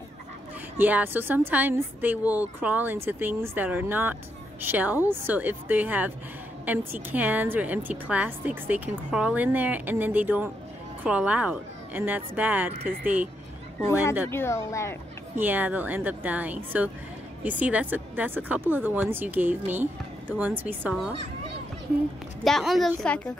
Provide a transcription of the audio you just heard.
Yeah, so sometimes they will crawl into things that are not shells. So if they have empty cans or empty plastics, they can crawl in there and then they don't crawl out. And that's bad because they will end up... Do a lurk. Yeah, they'll end up dying. So you see, that's a couple of the ones you gave me, the ones we saw. That one looks like a